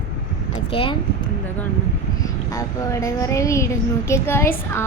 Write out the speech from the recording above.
Okay. എന്താ കാണുന്നത്? അപ്പോൾ ഇവിടെ കുറേ വീട് നോക്കിയ ഗായ്സ്.